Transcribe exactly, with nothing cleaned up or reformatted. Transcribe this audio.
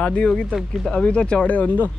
शादी होगी तब की, अभी तो चौड़े होने दो।